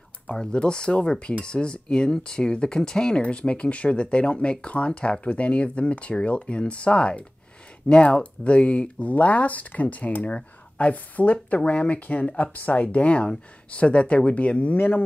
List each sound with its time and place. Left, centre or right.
0.4 s speech: centre; by 15.0 s left